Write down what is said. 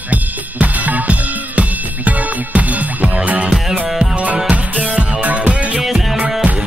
More than ever, hour after hour, work is never over.